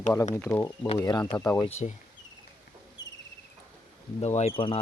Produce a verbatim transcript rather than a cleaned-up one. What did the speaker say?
પાલક મિત્રો બહુ હેરાન થતા હોય છે. દવાઈ પણ.